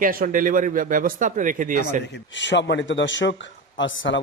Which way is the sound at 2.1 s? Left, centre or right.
Left.